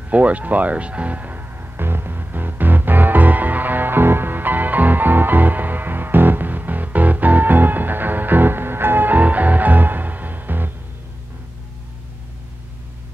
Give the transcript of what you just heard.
Forest fires.